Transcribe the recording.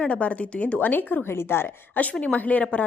ಮಾತನಾಡಬಾರದಿತ್ತು ಎಂದು ಅನೇಕರು ಹೇಳಿದ್ದಾರೆ. ಅಶ್ವಿನಿ ಮಹಿಳೆಯರ ಪರ.